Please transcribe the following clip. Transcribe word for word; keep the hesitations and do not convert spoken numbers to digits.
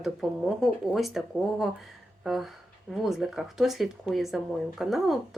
Допомогу ось такого вузлика. Хто слідкує за моїм каналом,